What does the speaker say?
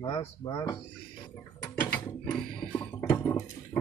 बस बस।